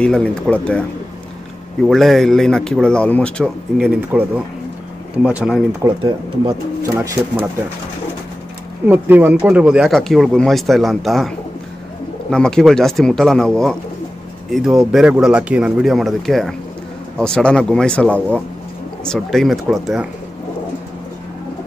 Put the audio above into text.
ಲೈನಲ್ಲಿ ನಿಂತ್ಕೊಳ್ಳುತ್ತೆ. ಈ ಒಳ್ಳೆ ಲೈನ್ ಹಕ್ಕಿಗಳೆಲ್ಲ ಆಲ್ಮೋಸ್ಟು ಹಿಂಗೆ ನಿಂತ್ಕೊಳ್ಳೋದು. ತುಂಬ ಚೆನ್ನಾಗಿ ನಿಂತ್ಕೊಳ್ಳುತ್ತೆ, ತುಂಬ ಚೆನ್ನಾಗಿ ಶೇಪ್ ಮಾಡುತ್ತೆ. ಮತ್ತು ನೀವು ಅಂದ್ಕೊಂಡಿರ್ಬೋದು ಯಾಕೆ ಹಕ್ಕಿಗಳು ಗುಮಾಯಿಸ್ತಾ ಇಲ್ಲ ಅಂತ. ನಮ್ಮ ಹಕ್ಕಿಗಳು ಜಾಸ್ತಿ ಮುಟ್ಟಲ್ಲ ನಾವು. ಇದು ಬೇರೆ ಗೂಡಲ್ಲಿ ಹಾಕಿ ನಾನು ವೀಡಿಯೋ ಮಾಡೋದಕ್ಕೆ ಅವು ಸಡನ್ನಾಗಿ ಗುಮಾಯಿಸಲ್ಲ, ಅವು ಸ್ವಲ್ಪ ಟೈಮ್ ಎತ್ಕೊಳ್ಳುತ್ತೆ.